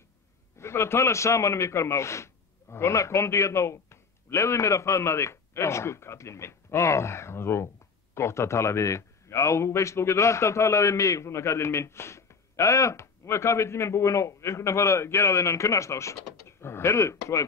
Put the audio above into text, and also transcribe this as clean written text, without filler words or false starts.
Við erum bara að tala saman um ykkar mál. Svona, komdu hérna og leyfðu mér að faðma þig, elsku kallinn minn. Ó, það er svo gott að tala við þig. Já, þú veist, þú getur alltaf talað við mig, svona kallinn minn. Jæja, nú er kaffitíminn búinn og við skulum fara að gera þennan knastás. Heyrðu, svo er.